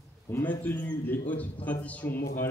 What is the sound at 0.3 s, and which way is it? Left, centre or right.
A man's voice, left.